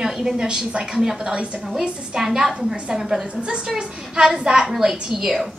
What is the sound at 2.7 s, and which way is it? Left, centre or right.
A woman's voice, right.